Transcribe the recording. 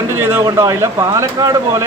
ചെയ്തുകൊണ്ടായില്ല. പാലക്കാട് പോലെ.